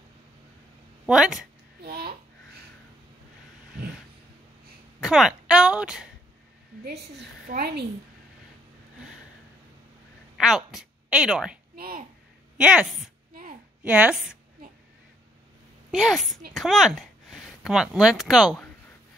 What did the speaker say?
What? Yeah. Come on, out. This is funny. Out. Ador. No. Yes. No. Yes. No. Yes. No. Come on. Come on, let's go.